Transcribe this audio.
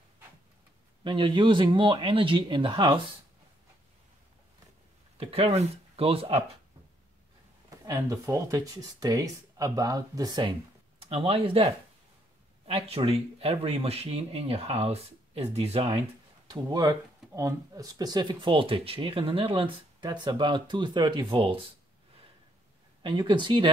When you're using more energy in the house, the current goes up and the voltage stays about the same. And why is that? Actually, every machine in your house is designed to work on a specific voltage. Here in the Netherlands, that's about 230 volts. And you can see that.